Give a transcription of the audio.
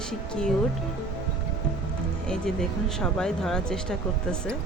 Cute. এই যে দেখুন সবাই ধরার চেষ্টা করতেছে।